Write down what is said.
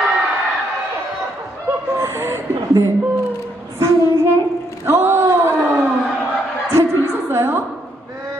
네. 사랑해. 잘 들리셨어요? 네.